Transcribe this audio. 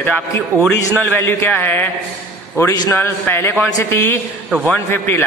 तो आपकी original value क्या है? ओरिजिनल पहले कौन सी थी? तो 150 लाख।